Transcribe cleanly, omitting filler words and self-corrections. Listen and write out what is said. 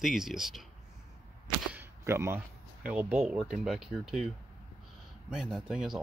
Enthusiast. Got my Halo bolt working back here too. Man, that thing is